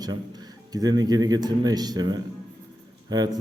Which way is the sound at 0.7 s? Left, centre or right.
Centre.